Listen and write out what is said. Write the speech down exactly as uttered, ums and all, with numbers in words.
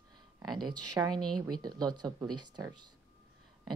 And it's shiny with lots of blisters. And